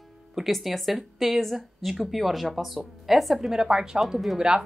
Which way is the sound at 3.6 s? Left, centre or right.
Centre.